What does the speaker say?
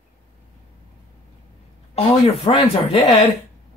All your friends are dead.